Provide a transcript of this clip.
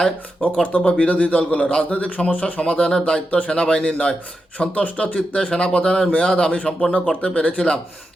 ও কর্তব্য বিরোধী দলগুলো। রাজনৈতিক সমস্যা সমাধানের দায়িত্ব সেনাবাহিনীর নয়। সন্তুষ্ট চিত্তে সেনাপ্রধানের মেয়াদ আমি সম্পন্ন করতে পেরেছিলাম।